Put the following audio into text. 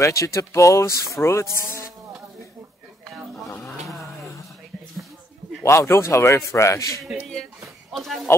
Vegetables, fruits. Wow, those are very fresh. Oh,